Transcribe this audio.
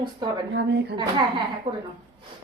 মুছতে হবে না। আমি এখান হ্যাঁ হ্যাঁ হ্যাঁ, করে নাও।